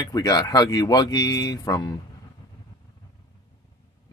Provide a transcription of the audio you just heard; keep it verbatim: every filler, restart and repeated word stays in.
We got Huggy Wuggy from